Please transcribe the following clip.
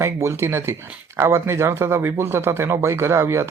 કંઈક બોલતી નથી. આ વાતની જાણ થતાં વિપુલ તથા તેનો ભાઈ ઘરે આવ્યા હતા.